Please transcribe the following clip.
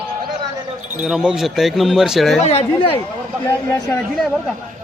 मित्रांनो, बघू शकता, एक नंबर शेळ्या आहे. या दिल्या आहे, या शेळ्या दिल्या आहे बरं का.